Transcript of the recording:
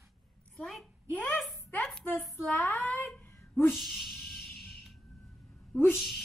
Slide. Yes, that's the slide. Whoosh. Whoosh.